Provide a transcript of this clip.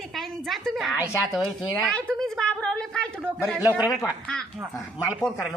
काय नाही, जा तुम्ही आता. काय शात होईल तुझी ना. काय तुम्हीच बाबरावले फालतू डोकं बरं, लवकर ये बरं का. हा. हा, मला फोन करा.